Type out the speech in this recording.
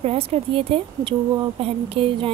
Press कर दिए थे जो वो पहन के जाएँ।